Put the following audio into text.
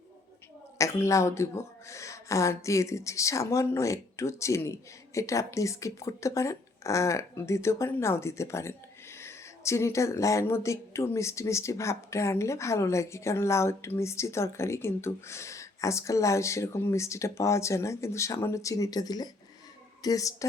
এখন লাউ দিব আর দিয়ে দিচ্ছি সামান্য একটু চিনি। এটা আপনি স্কিপ করতে পারেন আর দিতেও পারেন, নাও দিতে পারেন। চিনিটা লাউয়ের মধ্যে একটু মিষ্টি মিষ্টি ভাবটা আনলে ভালো লাগে, কারণ লাউ একটু মিষ্টি তরকারি, কিন্তু আজকাল লাউ সেরকম মিষ্টিটা পাওয়া যায় না, কিন্তু সামান্য চিনিটা দিলে টেস্টটা।